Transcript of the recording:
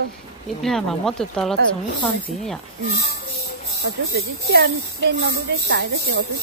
Ít là mà mất từ tao là sống con gì vậy? Ừ. Và chú sẽ đi chơi bên nó đi xài đó thì.